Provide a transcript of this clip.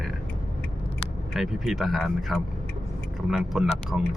ให้พี่ๆทหารนะครับ กำลังพลหลักของ